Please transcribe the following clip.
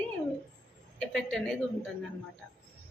Effect అనేది ఉంటుందన్నమాట.